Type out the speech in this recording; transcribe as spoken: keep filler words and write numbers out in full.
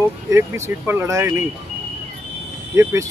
एक भी सीट पर लड़ा है नहीं। ये क्वेश्चन।